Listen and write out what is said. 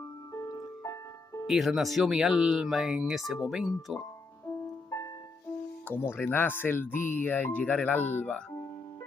Y renació mi alma en ese momento, como renace el día en llegar el alba.